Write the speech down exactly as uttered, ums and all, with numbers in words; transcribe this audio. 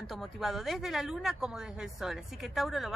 Tanto motivado desde la luna como desde el sol. Así que Tauro lo va